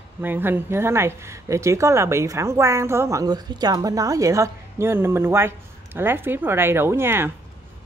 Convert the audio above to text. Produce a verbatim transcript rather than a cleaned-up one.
Màn hình như thế này thì chỉ có là bị phản quang thôi mọi người, cái chòm bên đó vậy thôi, như mình quay led phím rồi đầy đủ nha.